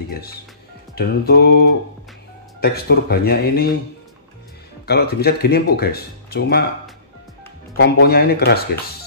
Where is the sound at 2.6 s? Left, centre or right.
Left.